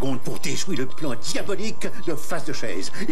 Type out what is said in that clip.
Pour déjouer le plan diabolique de Face de Chaise.